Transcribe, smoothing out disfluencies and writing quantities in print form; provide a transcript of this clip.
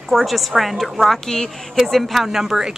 Gorgeous friend Rocky. His impound number